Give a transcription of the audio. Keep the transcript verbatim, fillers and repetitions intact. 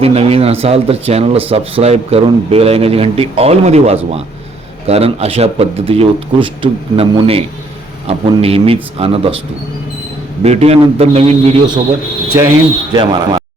नवीन असाल तर चॅनलला सबस्क्राईब करून बेल आयकॉनची घंटी ऑलमध्ये वाजवा, कारण अशा पद्धतीचे उत्कृष्ट नमुने आपण नेहमीच आणत असतो. भेटूया नंतर नवीन व्हिडिओसोबत. जय हिंद, जय महाराष्ट्र.